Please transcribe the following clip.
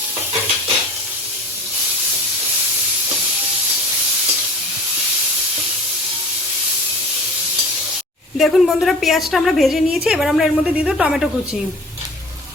দেখুন বন্ধুরা, পেঁয়াজটা আমরা ভেজে নিয়েছি। এবার আমরা এর মধ্যে দিয়ে দেবো টমেটো কুচি।